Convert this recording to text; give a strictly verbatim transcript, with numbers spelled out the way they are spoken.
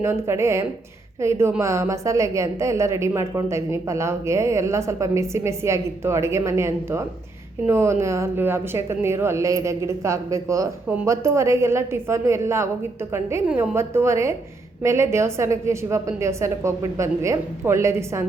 ಇನ್ನೊಂದು ಕಡೆ ಇದು ಮಸಾಲೆಗೆ ಅಂತ ಎಲ್ಲ ರೆಡಿ ಮಾಡ್ಕೊತಾ ಇದ್ದೀನಿ ಪಲಾವ್ಗೆ. ಎಲ್ಲ ಸ್ವಲ್ಪ ಮೆಸ್ಸಿ ಮೆಸ್ಸಿಯಾಗಿತ್ತು ಅಡುಗೆ ಮನೆ ಅಂತೂ. ಇನ್ನು ಅಲ್ಲಿ ಅಭಿಷೇಕದ ನೀರು ಅಲ್ಲೇ ಇದೆ, ಗಿಡಕ್ಕೆ ಹಾಕಬೇಕು. ಒಂಬತ್ತುವರೆಗೆಲ್ಲ ಟಿಫನು ಎಲ್ಲ ಆಗೋಗಿತ್ತು ಕಣ್ರಿ. ಒಂಬತ್ತುವರೆ ಮೇಲೆ ದೇವಸ್ಥಾನಕ್ಕೆ, ಶಿವಪ್ಪನ ದೇವಸ್ಥಾನಕ್ಕೆ ಹೋಗ್ಬಿಟ್ಟು ಬಂದ್ವಿ. ಒಳ್ಳೆ ದಿವಸ.